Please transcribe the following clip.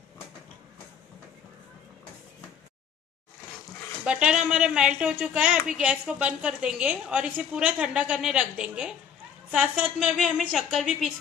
Butter हमारा melt हो चुका है। अभी गैस को बंद कर देंगे और इसे पूरा ठंडा करने रख देंगे। साथ साथ में अभी हमें शक्कर भी पीस।